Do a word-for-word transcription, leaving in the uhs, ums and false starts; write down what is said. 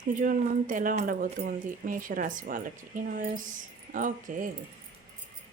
June month ఎలా ఉండబోతుంది మేషరాశి వాళ్ళకి? యూనివర్స్. ఓకే.